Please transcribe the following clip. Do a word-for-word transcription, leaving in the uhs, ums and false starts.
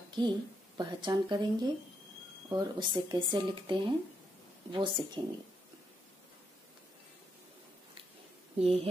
की पहचान करेंगे और उसे कैसे लिखते हैं वो सीखेंगे। ये है।